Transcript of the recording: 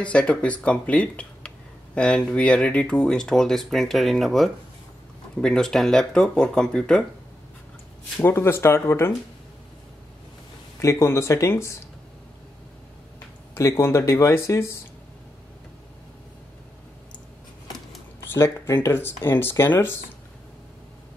Setup is complete and we are ready to install this printer in our Windows 10 laptop or computer. Go to the start button, click on the settings, click on the devices, select printers and scanners.